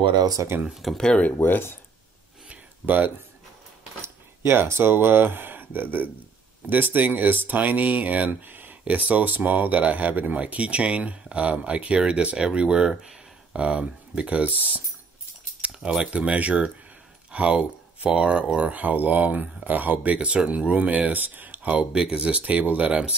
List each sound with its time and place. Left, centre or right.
0.4 s speech: right
0.9 s speech: centre
2.8 s speech: centre
4.0 s a sound: right
4.6 s speech: right
16.1 s speech: right
21.9 s speech: centre
22.4 s speech: right